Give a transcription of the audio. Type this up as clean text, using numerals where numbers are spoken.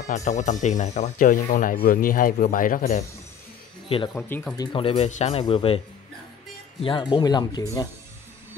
Trong cái tầm tiền này các bác chơi những con này vừa nghi hay vừa bậy rất là đẹp. Kia là con 9090DB sáng nay vừa về, giá là 45 triệu nha.